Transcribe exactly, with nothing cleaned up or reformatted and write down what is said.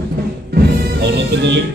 ಅವರ ಹತ್ರದಲ್ಲಿ.